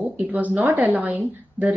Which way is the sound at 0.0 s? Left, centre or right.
Right.